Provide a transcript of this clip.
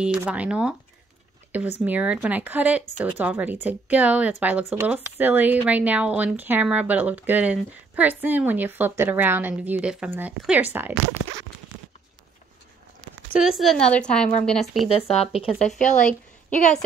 The vinyl, it was mirrored when I cut it, so it's all ready to go. That's why it looks a little silly right now on camera, but it looked good in person when you flipped it around and viewed it from the clear side. So this is another time where I'm going to speed this up because I feel like you guys